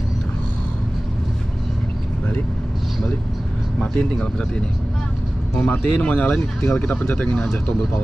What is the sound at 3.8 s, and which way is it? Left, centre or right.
Speech, left.